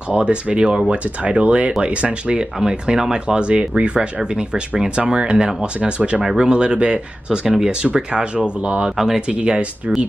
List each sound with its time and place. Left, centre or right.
0.1 s speech: right
8.9 s speech: centre
9.3 s speech: right